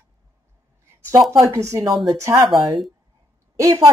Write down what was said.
Stop focusing on the tarot. If I